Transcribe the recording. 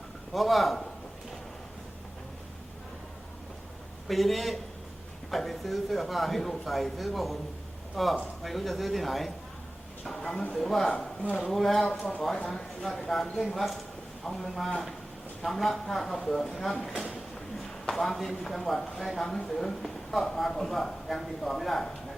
เพราะว่า ปีนี้ ไปซื้อเสื้อผ้าให้ลูกใส่ซื้อผ้าห่มก็ไม่รู้จะซื้อที่ไหน ทำหนังสือว่าเมื่อรู้แล้วก็ขอให้ทางราชการเร่งรัดเอาเงินมาชำระค่าข้าวเปลือกให้ท่าน ความจริงจังหวัดได้ทำหนังสือก็ปรากฏว่ายังติดต่อไม่ได้